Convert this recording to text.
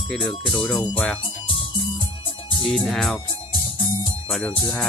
Cái đường kết nối đầu vào in out và đường thứ hai.